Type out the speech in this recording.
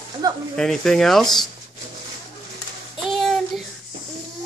Anything else? And.